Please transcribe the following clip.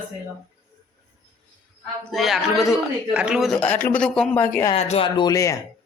એ આટલું બધું, આટલું બધું, આટલું બધું કમ બાકી. આ જો આ ડોલે.